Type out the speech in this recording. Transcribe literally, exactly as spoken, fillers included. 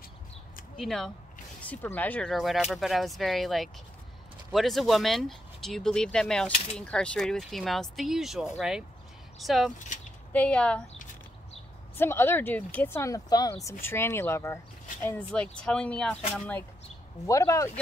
you know, super measured or whatever, but I was very like, what is a woman? Do you believe that males should be incarcerated with females? The usual, right? So they, uh, some other dude gets on the phone, some tranny lover, and is like telling me off, and I'm like, what about